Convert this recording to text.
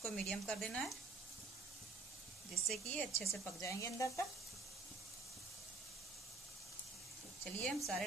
को मीडियम कर देना है, जिससे कि ये अच्छे से पक जाएंगे अंदर तक। चलिए हम सारे।